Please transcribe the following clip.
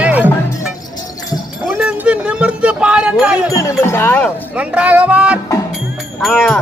குனிந்து நிமிர்ந்து பாரு. குனிந்து நிமிர்ந்தா? நன்றாக பார்.